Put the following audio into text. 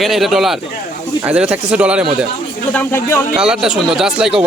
এখানে এটা ডলার, আর এটা থাকতেছে ডলারের মধ্যে। এগুলো দাম থাকবে অনলি কালারটা সুন্দর, জাস্ট লাইক।